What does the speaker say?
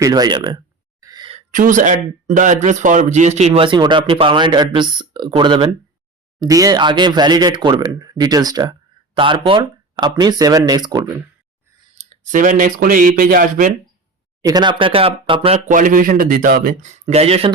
Feel হয়ে যাবে। Choose at the address for GST invoicing, ওটা আপনি পার্মানেন্ট অ্যাড্রেস করে দেবেন। দিয়ে আগে ভ্যালিডেট করবেন ডিটেলসটা, তারপর আপনি save and next করবেন। Save and next করলে এই পেজে আসবেন। এখানে আপনাকে আপনার কোয়ালিফিকেশনটা দিতে হবে। গ্র্যাজুয়েশন।